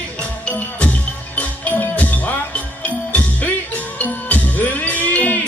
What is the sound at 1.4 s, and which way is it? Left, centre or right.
Music, left.